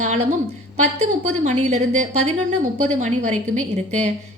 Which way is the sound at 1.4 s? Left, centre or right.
Right.